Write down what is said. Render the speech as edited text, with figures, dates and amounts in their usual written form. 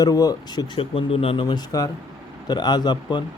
सर्व शिक्षक बंधूंना नमस्कार. तर आज आपण